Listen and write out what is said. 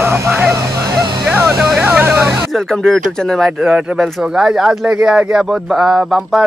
Welcome to YouTube channel my travel. So guys, आज लेके आ गया बहुत बम्पर।